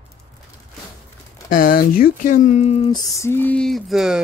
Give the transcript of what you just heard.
And you can see the